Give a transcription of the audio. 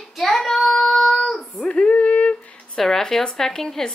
McDonald's! Woohoo! So Raphael's packing his